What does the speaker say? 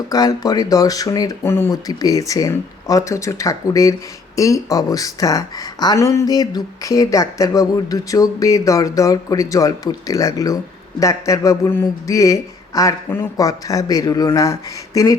কাল পরে দর্শনের অনুমতি পেয়েছেন, অথচ ঠাকুরের এই অবস্থা। আনন্দে দুঃখে ডাক্তারবাবুর দু চোখ বেয়ে দরদর করে জল পড়তে লাগলো। ডাক্তারবাবুর মুখ দিয়ে আর কোনো কথা বেরুলো না। তিনি।